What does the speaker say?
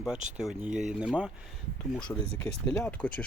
Бачите, однієї нема, тому що десь якесь телятко чи